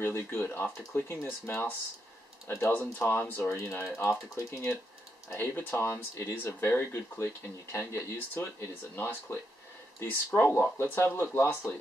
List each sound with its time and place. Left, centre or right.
0.0 s speech: left